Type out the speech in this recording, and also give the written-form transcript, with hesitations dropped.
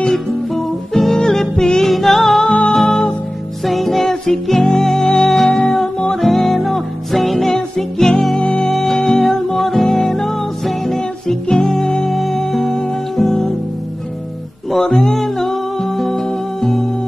Faithful Filipinos, Saint Ezekiel Moreno, Saint Ezekiel Moreno, Saint Ezekiel Moreno.